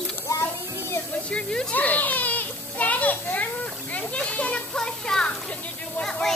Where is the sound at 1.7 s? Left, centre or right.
Left; by 6.3 s centre.